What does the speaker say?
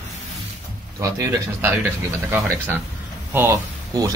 1998 H.